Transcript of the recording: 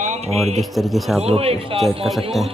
और जिस तरीके से आप लोग चेक कर सकते हैं।